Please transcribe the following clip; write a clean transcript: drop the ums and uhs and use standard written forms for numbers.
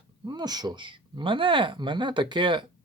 Ну що ж, мене таке.